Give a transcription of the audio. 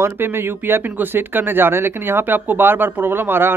Phone पे में UPI pin को सेट करने जा रहे हैं, लेकिन यहाँ पे आपको बार बार प्रॉब्लम आ रहा है।